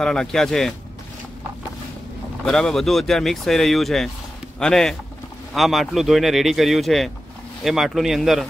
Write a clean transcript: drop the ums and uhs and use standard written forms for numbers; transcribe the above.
નાખ્યા છે, બરાબર. બધું અત્યારે મિક્સ થઈ રહ્યું છે અને આ માટલું ધોઈને રેડી કર્યું છે. એ માટલુંની અંદર.